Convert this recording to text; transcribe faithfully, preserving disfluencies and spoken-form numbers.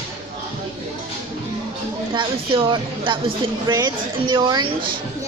That was the or- that was the red and the orange.